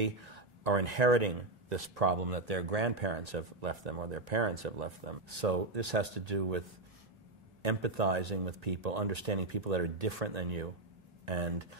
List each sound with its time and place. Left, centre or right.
0.0 s speech: right
7.6 s speech: right